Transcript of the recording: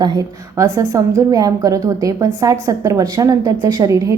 आहेत असं समजून व्यायाम करत होते. पण 60-70 वर्षानंतरचं शरीर हे.